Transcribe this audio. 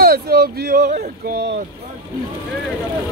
Yes, Obi, oh God.